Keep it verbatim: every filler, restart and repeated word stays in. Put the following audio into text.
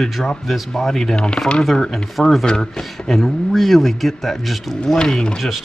To drop this body down further and further and really get that just laying just